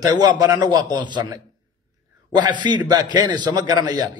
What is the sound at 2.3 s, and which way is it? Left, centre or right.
A man's voice, centre.